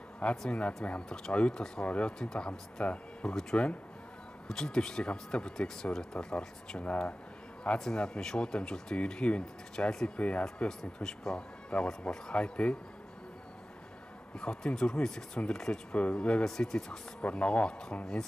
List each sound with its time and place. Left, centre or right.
0.4 s speech: centre
2.8 s speech: left
3.3 s speech: centre
14.4 s speech: centre